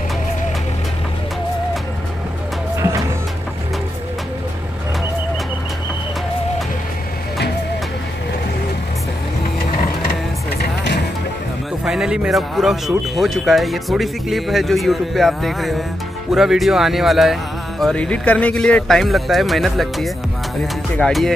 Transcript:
तो फाइनली मेरा पूरा शूट हो चुका है। ये थोड़ी सी क्लिप है जो यूट्यूब पे आप देख रहे हो, पूरा वीडियो आने वाला है। और एडिट करने के लिए टाइम लगता है, मेहनत लगती है। और ये पीछे गाड़ी है।